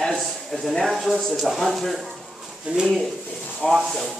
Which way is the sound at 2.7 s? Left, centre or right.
Centre.